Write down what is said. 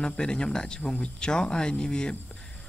នៅពេលដែលខ្ញុំដាក់ជាវងកញ្ចក់ហើយនេះវា។